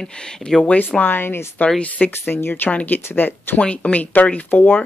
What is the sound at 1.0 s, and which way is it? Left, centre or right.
Speech, left.